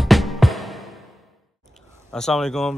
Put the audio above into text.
अस्सलाम वालेकुम।